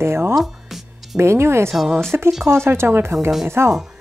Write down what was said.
어때요? 메뉴에서 스피커 설정을 변경해서